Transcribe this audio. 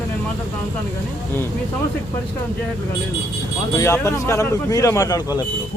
నేను మాట్లాడుతా అంటాను కానీ మీ సమస్యకి పరిష్కారం చేయట్లుగా లేదు. ఆ పరిష్కారం మీరే మాట్లాడుకోవాలి ఇప్పుడు.